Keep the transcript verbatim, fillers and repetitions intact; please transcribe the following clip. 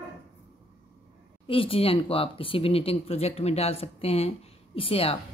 इस डिज़ाइन को आप किसी भी निटिंग प्रोजेक्ट में डाल सकते हैं। इसे आप।